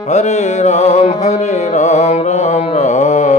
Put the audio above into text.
Hare Ram Ram Ram.